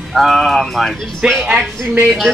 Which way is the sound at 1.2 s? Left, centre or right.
Centre.